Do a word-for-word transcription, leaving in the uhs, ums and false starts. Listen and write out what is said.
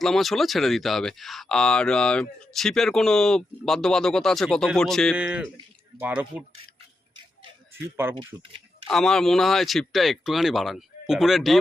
মাছ হলে ছেড়ে দিতে হবে। আর আহ, ছিপের কোনো বাধ্যবাধকতা আছে? কত ফুট ছিপ? বারো ফুট ছিপ, বারো ফুট সুতো। আমার মনে হয় ছিপটা একটুখানি বাড়ান, পুকুরের ডিপ।